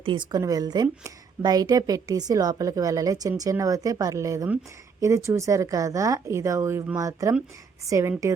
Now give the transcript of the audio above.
తీసుకొని వెళ్తే బయటే పెట్టేసి లోపలికి వెళ్ళాలి. చిన్న చిన్నవి అయితే పర్లేదు. ఇది చూసారు కదా, ఇది మాత్రం 70.